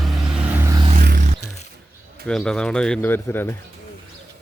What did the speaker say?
ഇതുണ്ടോ നമ്മുടെ വീടിന്റെ പരിസരമാണ്.